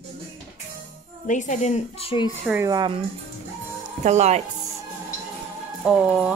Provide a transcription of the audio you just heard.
At least I didn't chew through the lights or